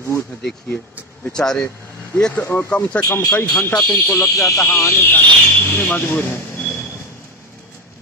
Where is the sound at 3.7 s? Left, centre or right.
Left.